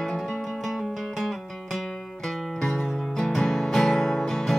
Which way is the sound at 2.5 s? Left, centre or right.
Centre.